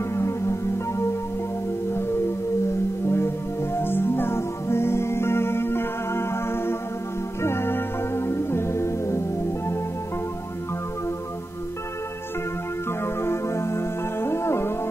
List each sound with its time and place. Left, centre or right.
0.1 s music: left
3.1 s music: left
7.4 s organ: left
13.0 s music: left